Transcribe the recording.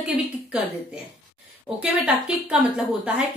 के भी किक कर देते हैं। ओके बेटा, किक का मतलब होता है।